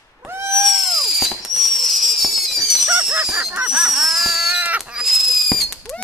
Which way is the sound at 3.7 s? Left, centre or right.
Centre.